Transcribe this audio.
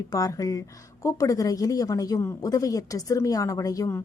கூப்பிடுகிற எளியவனையும் உதவியற்ற சிறுமியானவனையும்.